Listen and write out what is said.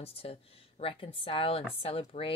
To reconcile and celebrate.